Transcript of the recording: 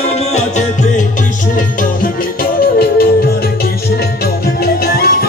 নামাজেতে কি সুন্দর বিধান, আল্লাহর কি সুন্দর বিধান।